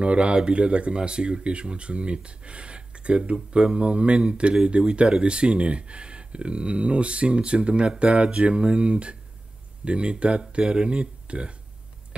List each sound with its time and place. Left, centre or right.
0.0 s speech: right